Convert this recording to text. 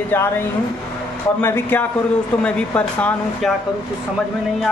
जा रही हूँ। और मैं भी क्या करूँ दोस्तों, मैं भी परेशान हूँ, क्या करूँ कुछ समझ में नहीं आ।